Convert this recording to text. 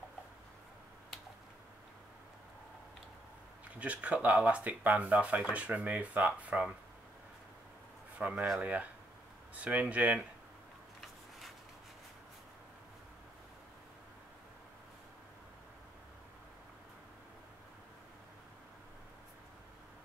You can just cut that elastic band off. I just removed that from earlier. Syringe in.